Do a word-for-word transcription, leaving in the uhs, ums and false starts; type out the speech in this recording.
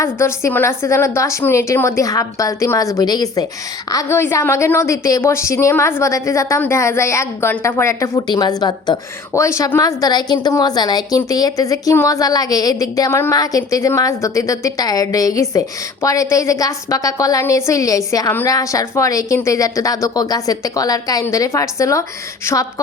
মাছ ধরছি, মনে হচ্ছে যেন দশ মিনিটের মধ্যে হাফ বালতি মাছ ভরে গেছে। আগে ওই যে আমাকে নদীতে বড়শি নিয়ে মাছ বাঁধাতে যেতাম, দেখা যায় এক ঘন্টা পরে একটা ফুটি মাছ বাঁধতো। ওই সব মাছ ধরায় কিন্তু মজা নাই, কিন্তু এতে যে কি মজা লাগে। এই দিক দিয়ে আমার মা কিন্তু এই যে মাছ ধরতে ধরতে টায়ার্ড হয়ে গেছে। পরে তো এই যে গাছ পাকা কলা নিয়ে চলে আইছে। আমরা আসার পরে কিন্তু এই যে একটা দাদু গাছের তে কলার কাইন ধরে ফাটছিল সব।